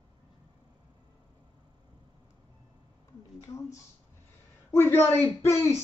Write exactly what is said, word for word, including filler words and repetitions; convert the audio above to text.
Brendan Gaunce. We've got a base.